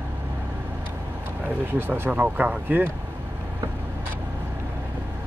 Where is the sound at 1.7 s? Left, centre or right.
Right.